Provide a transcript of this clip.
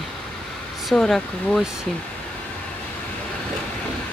48.